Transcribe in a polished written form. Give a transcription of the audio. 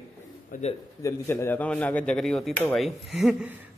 और जल्दी चला जाता हूँ, वरना अगर जग रही होती तो भाई।